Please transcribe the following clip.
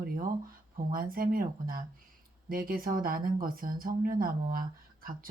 봉한 샘이로구나. 네게서 나는 것은 석류나무와 각종.